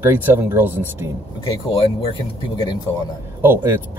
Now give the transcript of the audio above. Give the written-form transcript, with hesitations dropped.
Grade 7 Girls in STEAM. Okay, cool. And where can people get info on that? Oh, it's